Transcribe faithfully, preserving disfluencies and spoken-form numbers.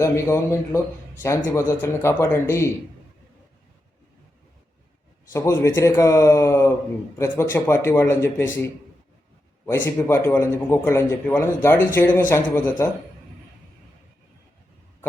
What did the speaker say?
మీ గవర్నమెంట్లో శాంతి భద్రతలను కాపాడండి. సపోజ్ వ్యతిరేక ప్రతిపక్ష పార్టీ వాళ్ళని చెప్పేసి, వైసీపీ పార్టీ వాళ్ళని చెప్పి, ఇంకొకళ్ళు అని చెప్పి వాళ్ళ మీద దాడులు చేయడమే శాంతి భద్రత.